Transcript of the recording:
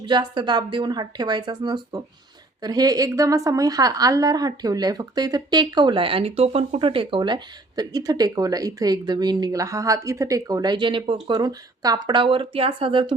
जास्त दाब देऊन हात ठेवायचाच नसतो. तर हे एकदम असा मी हा आलदार हात ठेवला आहे, फक्त इथं टेकवला आहे. आणि तो पण कुठं टेकवला आहे तर इथं टेकवला आहे, इथं एकदम एंडिंगला हा हात इथं टेकवला आहे, जेणेकरून कापडावरती असा जर तुम्ही